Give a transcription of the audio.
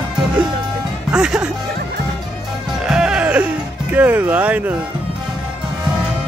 ¡Qué vaina!